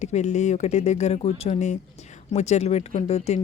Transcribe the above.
వెళ్ళి ఒకటి దగ్గర కూర్చొని ముచ్చట్లు పెట్టుకుంటూ.